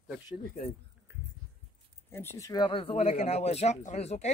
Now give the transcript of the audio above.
داكشي اللي كاين. يمشي شوية ال réseau، ولكن ها هو جا ال réseau كاين.